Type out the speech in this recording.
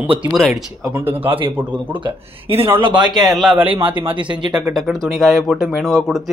ரொம்ப திமிராயிடுச்சு அப்படின்ட்டு வந்து காஃபியை போட்டு வந்து கொடுக்க, இதுக்கு நல்ல பாக்கியா எல்லா வேலையும் மாற்றி மாற்றி செஞ்சு டக்கு டக்குன்னு துணி காய போட்டு மெனுவை கொடுத்து.